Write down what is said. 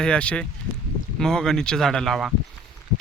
हे असे मोहगणीचे झाडं लावा.